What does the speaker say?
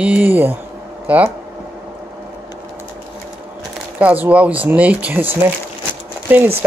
Tá? Casual sneakers, né? Tênis.